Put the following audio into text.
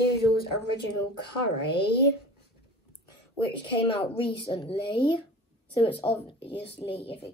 Noodles Original Curry, which came out recently. So it's obviously, if it